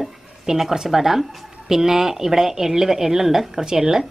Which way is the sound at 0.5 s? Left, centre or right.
Centre.